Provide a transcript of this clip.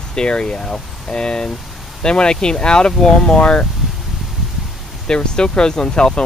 Stereo. And then when I came out of Walmart, there were still crows on the telephone.